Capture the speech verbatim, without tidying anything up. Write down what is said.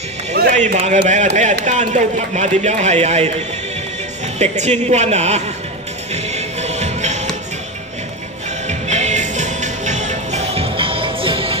威猛嘅名啊！睇下單刀匹馬點樣係係敵千軍啊！